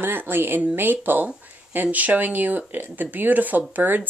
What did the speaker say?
In maple and showing you the beautiful bird.